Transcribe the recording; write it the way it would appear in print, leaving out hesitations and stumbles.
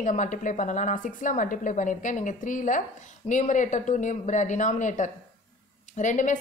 நீங்கள் மல்டிப்ளை பண்ணலாம். நான் 6ல் மல்டிப்ளை பண்ணியிருக்கேன். நீங்கள் 3ல் numerator to denominator ரெண்டுமே.